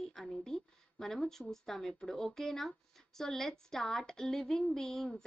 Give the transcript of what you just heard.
అనేది మనము చూస్తాం ఇప్పుడు. ఓకేనా? So let's start. Living beings.